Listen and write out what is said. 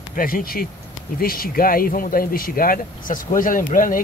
Pra gente investigar aí, vamos dar uma investigada. Essas coisas, lembrando aí.